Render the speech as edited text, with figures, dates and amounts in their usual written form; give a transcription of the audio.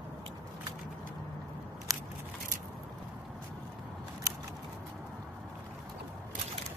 (no speech)